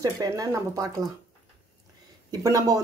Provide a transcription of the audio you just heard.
Step என்னன்னு நம்ம பார்க்கலாம். இப்போ நம்ம